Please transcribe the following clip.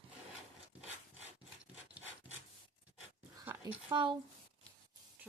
HIV.